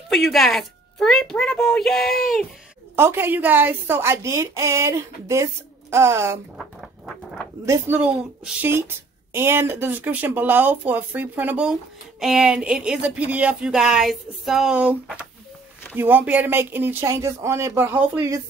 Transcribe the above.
For you guys. Free printable, yay! Okay, you guys, so I did add this little sheet in the description below for a free printable, and it is a PDF, you guys, so you won't be able to make any changes on it, but hopefully this